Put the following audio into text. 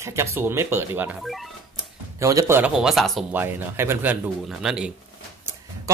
Cat Capsule ไม่เปิดดีกว่านะครับ เดี๋ยวผมจะเปิดแล้วผมว่าสะสมไว้นะให้เพื่อนๆดูนะครับนั่นเอง